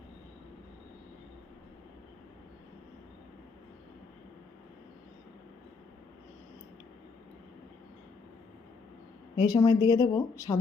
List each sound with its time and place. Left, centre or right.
9.3 s a woman's voice: centre